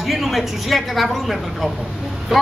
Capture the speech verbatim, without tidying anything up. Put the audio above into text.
Γίνουμε εξουσία και θα βρούμε τον τρόπο.